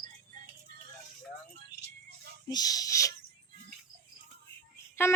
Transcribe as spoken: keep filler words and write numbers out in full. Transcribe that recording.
ทำไม